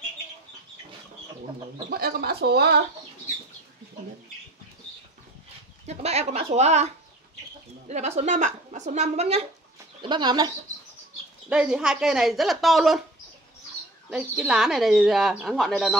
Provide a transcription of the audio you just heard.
Bác em có mã số các bác em có mã số đây là mã số 5 ạ, mã số 5 các bác nhé. Để bác ngắm này. Đây thì hai cây này rất là to luôn. Đây cái lá này này, ngọn này là nó.